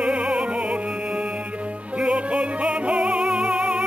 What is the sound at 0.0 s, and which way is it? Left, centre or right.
Music, centre.